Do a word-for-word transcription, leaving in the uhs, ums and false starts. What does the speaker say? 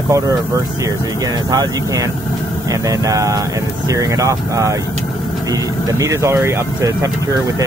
Called a reverse sear. So you get it as hot as you can, and then uh, and then searing it off. Uh, the, the meat is already up to temperature within.